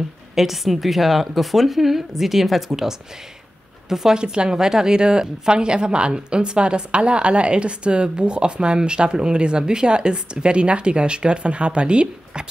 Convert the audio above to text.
ältesten Bücher gefunden. Sieht jedenfalls gut aus. Bevor ich jetzt lange weiterrede, fange ich einfach mal an. Und zwar das allerälteste Buch auf meinem Stapel ungelesener Bücher ist Wer die Nachtigall stört von Harper Lee.